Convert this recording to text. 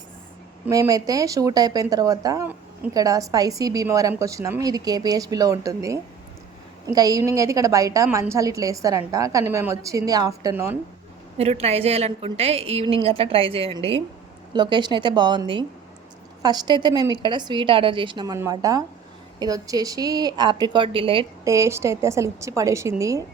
మేమైతే షూట్ అయిపోయిన తర్వాత ఇక్కడ స్పైసీ భీమవరంకి వచ్చినాం. ఇది కేపీహెచ్బిలో ఉంటుంది. ఇంకా ఈవినింగ్ అయితే ఇక్కడ బయట మంచాలు ఇట్లా వేస్తారంట, కానీ మేము వచ్చింది ఆఫ్టర్నూన్. మీరు ట్రై చేయాలనుకుంటే ఈవినింగ్ అట్లా ట్రై చేయండి. లొకేషన్ అయితే బాగుంది. ఫస్ట్ అయితే మేము ఇక్కడ స్వీట్ ఆర్డర్ చేసినాం అనమాట. ఇది వచ్చేసి apricot delight. Taste అయితే అసలు ఇచ్చి పడేసింది.